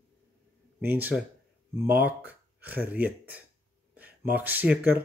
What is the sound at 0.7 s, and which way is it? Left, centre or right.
Speech, centre.